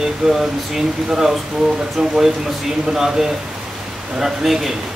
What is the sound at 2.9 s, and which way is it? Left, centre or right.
Speech, centre.